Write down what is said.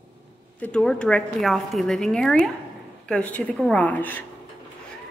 The door directly off the living area goes to the garage.